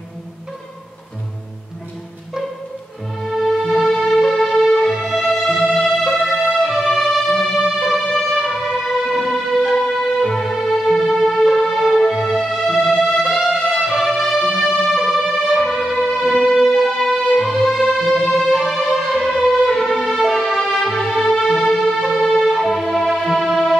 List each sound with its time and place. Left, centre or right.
3.3 s music: centre
9.8 s music: centre